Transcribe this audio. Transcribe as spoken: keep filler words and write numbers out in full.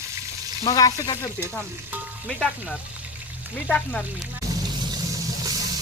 मग असं का करते? थांब, मी टाकणार, मी टाकणार मी.